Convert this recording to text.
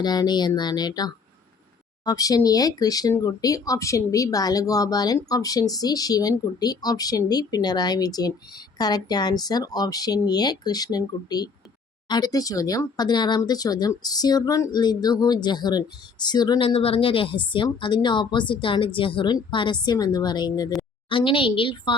ആരാണ് എന്നാണ് കേട്ടോ. Option A Krishnankutty, option B Balagopalan, option C Sivankutty, option D Pinarayi Vijayan. Correct answer option A Krishnankutty. അടുത്ത ചോദ്യം, 16-ാമത്തെ ചോദ്യം. സിറുൻ ലിദുഹു ജഹ്റുൻ. സിറുൻ എന്ന് പറഞ്ഞ രഹസ്യം, അതിന്റെ ഓപ്പോസിറ്റാണ് ജഹ്റുൻ, പരസ്യം എന്ന് പറയുന്നത്. അങ്ങനെയെങ്കിൽ.